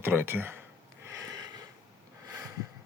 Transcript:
Третя.